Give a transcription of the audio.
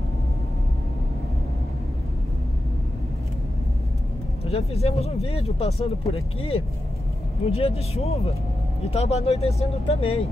Nós já fizemos um vídeo passando por aqui num dia de chuva e estava anoitecendo também.